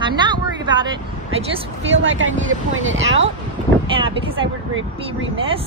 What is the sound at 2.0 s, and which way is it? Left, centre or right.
Speech, right.